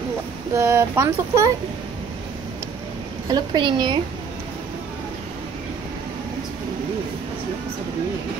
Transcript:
The buns look like. They look pretty new. It's pretty new. It's the opposite of new.